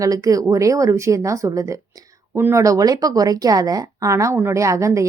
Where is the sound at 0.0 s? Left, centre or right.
Right.